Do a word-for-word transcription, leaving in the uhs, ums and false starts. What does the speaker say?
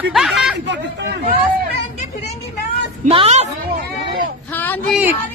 Mask पहन के फिरेंगी, mask. Mask, हाँ जी।